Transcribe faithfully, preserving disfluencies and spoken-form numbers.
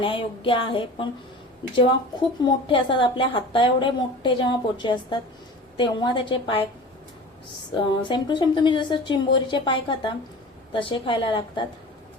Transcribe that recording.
खाण्यायोग्य आहे, पण जेव्हा खूप मोठे असतात, आपल्या हाता एवढे मोठे जेव्हा पोचे असतात, तेव्हा त्याचे पाय same to same तुम्ही जसं चिंबोरीचे पाय खाता तसे खायला लागतात.